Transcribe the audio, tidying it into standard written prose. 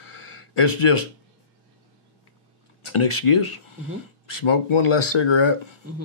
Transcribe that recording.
It's just an excuse. Smoke one less cigarette.